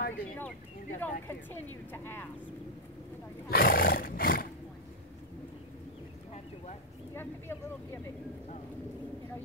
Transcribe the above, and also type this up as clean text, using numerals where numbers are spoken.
You don't continue to ask. You know, you have to at that point. You have to what? You have to be a little giving. Oh. You know,